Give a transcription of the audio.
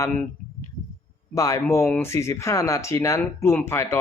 ณบ่ายโมง 45 นาทีนั้น กลุ่มฝ่ายต่อ